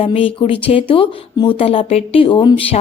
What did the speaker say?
మీ కుడి చేతు మూతలా పెట్టి ఓం.